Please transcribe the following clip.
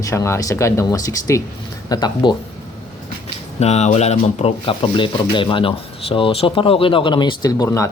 Siyang isagad ng 160 na takbo na wala namang problema, ano. So far okay na okay naman yung steel bore natin.